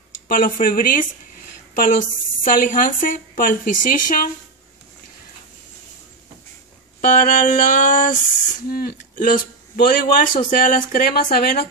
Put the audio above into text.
Para los Febreze, para los Sally Hansen, para el Physician, para los body wash, o sea, las cremas Aveeno.